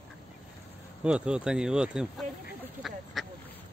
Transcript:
Вот они, вот им. Я не буду кидаться в воду.